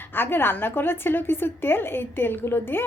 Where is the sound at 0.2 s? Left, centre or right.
Left.